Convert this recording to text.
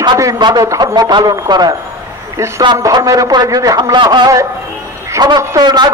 স্বাধীনভাবে ধর্ম পালন করার। ইসলাম ধর্মের উপরে যদি হামলা হয়, সমস্ত।